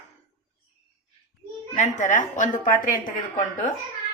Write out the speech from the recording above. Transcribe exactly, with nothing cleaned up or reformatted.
ನಂತರ ಒಂದು ಪಾತ್ರೆಯನ್ನು ತೆಗೆದುಕೊಂಡು.